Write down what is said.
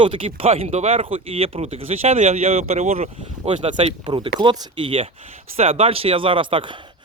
Такий пагін доверху і є прутик. Звичайно, я його перевожу ось на цей прутик. Клоц і є. Все, далі я зараз так.